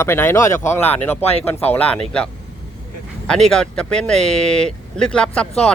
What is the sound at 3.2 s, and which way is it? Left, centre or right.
Speech, centre.